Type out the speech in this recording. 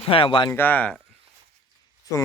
5 วันก็